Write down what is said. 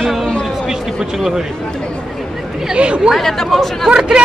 Від спички почало горіти. Ой, Портрет.